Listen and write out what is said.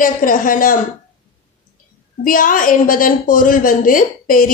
கிரகணம். வியா என்பதன் பொருள் பெரிய.